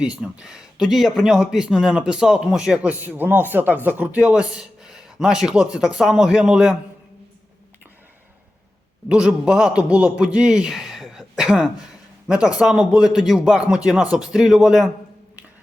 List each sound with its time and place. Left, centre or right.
0.0 s a man's voice: centre
2.7 s speech: right
9.0 s a man's voice: centre